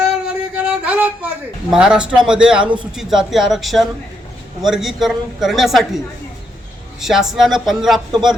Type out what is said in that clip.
वर्गीकरण झालंच पाहिजे. महाराष्ट्रामध्ये अनुसूचित जाती आरक्षण वर्गीकरण करण्यासाठी शासनानं 15 ऑक्टोबर.